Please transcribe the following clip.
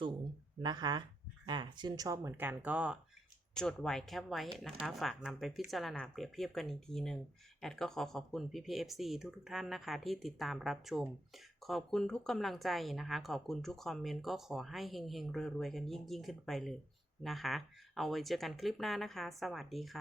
0 นะคะ ชื่นชอบเหมือนกันก็ จดไว้แคปไว้นะคะ ฝากนำไปพิจารณาเปรียบเทียบกันอีกทีหนึ่งแอดก็ขอขอบคุณ PPFC ทุกๆท่านนะคะ ที่ติดตามรับชม ขอบคุณทุกกำลังใจนะคะ ขอบคุณทุกคอมเมนต์ก็ขอให้เฮงๆรวยๆกันยิ่งๆขึ้นไปเลยนะคะ เอาไว้เจอกันคลิปหน้านะคะ สวัสดีค่ะ